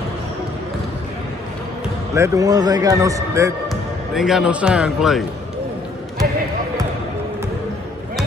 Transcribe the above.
Let the ones ain't got no, that ain't got no shine play.